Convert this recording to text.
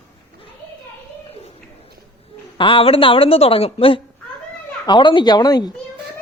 ആ, അവിടുന്ന് തുടങ്ങും. അവിടെ നിൽക്ക്, അവിടെ നിൽക്ക്.